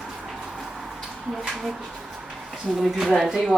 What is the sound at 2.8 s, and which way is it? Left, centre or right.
Speech, centre.